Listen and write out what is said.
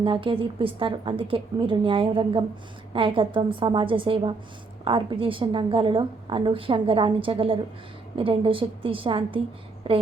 నాకే తీర్పిస్తారు. అందుకే మీరు న్యాయరంగం, నాయకత్వం, సమాజ సేవ, ఆర్బిట్రేషన్ రంగాలలో అనూహ్యంగా రాణించగలరు. మీ రెండో శక్తి శాంతి, ప్రేమ.